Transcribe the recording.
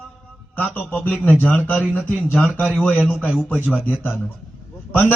કાં તો પબ્લિકને જાણકારી નથી, જાણકારી હોય એનું કઈ ઉપજવા દેતા નથી. 15.